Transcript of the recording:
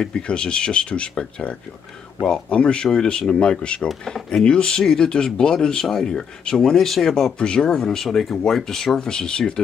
Because it's just too spectacular. Well, I'm going to show you this in the microscope, and you'll see that there's blood inside here. So when they say about preserving them so they can wipe the surface and see if there's